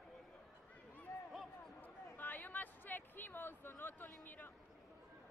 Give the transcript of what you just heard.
But you must check him also, not only Miro.